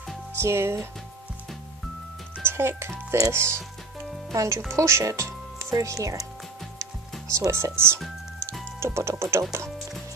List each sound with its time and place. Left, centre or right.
0.3 s speech: right
2.4 s music: right
3.3 s speech: right
6.8 s music: right
8.7 s speech: right